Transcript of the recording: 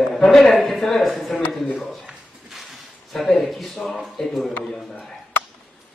Per me la ricchezza vera è essenzialmente due cose: sapere chi sono e dove voglio andare.